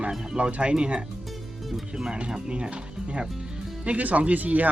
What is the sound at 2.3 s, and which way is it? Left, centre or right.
Speech, right.